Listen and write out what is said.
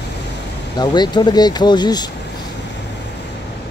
Now wait till the gate closes.